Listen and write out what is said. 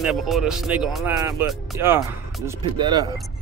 Never order a snake online, but yeah, just pick that up.